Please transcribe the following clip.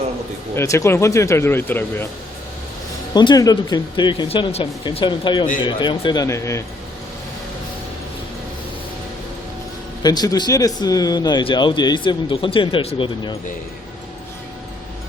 것도 있고. 예, 제 거는 컨티넨탈 들어있더라고요. 컨티넨탈도 되게 괜찮은 타이어인데 네, 맞아요. 대형 세단에. 예. 벤츠도 CLS나 이제 아우디 A7도 컨티넨탈 쓰거든요. 네.